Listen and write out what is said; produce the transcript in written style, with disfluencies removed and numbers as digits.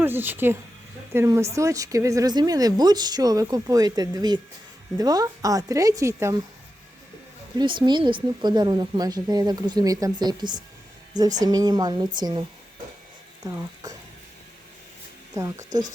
Кружечки, термосочки, ви зрозуміли, будь-що ви купуєте два, а третій там плюс-мінус, ну, подарунок майже, я так розумію, там за якусь зовсім мінімальну ціну. Так, тут.